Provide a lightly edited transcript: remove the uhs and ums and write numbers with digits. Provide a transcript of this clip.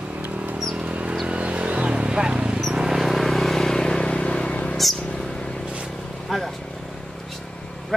Ada.